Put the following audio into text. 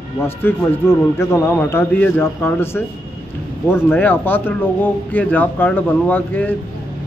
वास्तविक मजदूर उनके तो नाम हटा दिए जॉब कार्ड से और नए अपात्र लोगों के जॉब कार्ड बनवा के।